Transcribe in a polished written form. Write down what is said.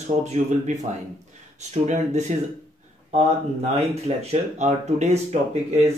Hope you will be fine. Student, this is our ninth lecture. Our today's topic is